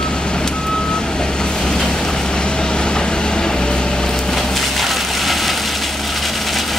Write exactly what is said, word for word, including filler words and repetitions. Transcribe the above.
(no speech)